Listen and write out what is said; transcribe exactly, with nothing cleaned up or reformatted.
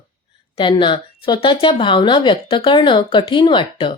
त्यांना स्वतःच्या भावना व्यक्त करणं कठीण वाटतं.